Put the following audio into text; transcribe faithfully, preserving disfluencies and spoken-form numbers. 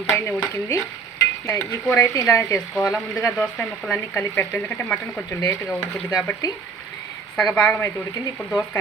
పైన ఉడికింది. ఈ కూర అయితే ఇలానే చేసుకోవాలి. ముందుగా దోసకాయ ముక్కలన్నీ కలిపి పెట్టాలి, ఎందుకంటే మటన్ కొంచెం లేటుగా ఉడుకుద్ది కాబట్టి. సగభాగం అయితే ఉడికింది. ఇప్పుడు దోసకాయ.